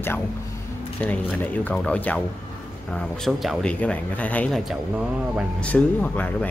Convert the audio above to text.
Chậu cái này mình đã yêu cầu đổi chậu. Một số chậu thì các bạn có thể thấy là chậu nó bằng sứ hoặc là các bạn.